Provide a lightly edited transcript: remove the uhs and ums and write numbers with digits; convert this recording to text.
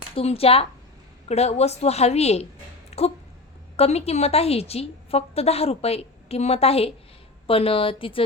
तुमच्याकडं वस्तू हवी आहे, खूप कमी किंमत आहे हिची, फक्त 10 रुपये किंमत आहे, पण तिचं.